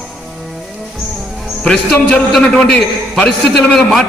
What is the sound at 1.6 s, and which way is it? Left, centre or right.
Speech, centre.